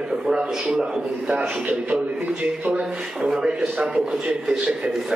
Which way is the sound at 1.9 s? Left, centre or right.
Right.